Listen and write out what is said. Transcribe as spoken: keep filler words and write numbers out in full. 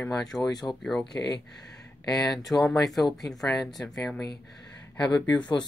Much. Always hope you're okay. And to all my Philippine friends and family, have a beautiful